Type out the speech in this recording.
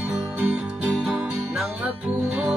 Nang aku.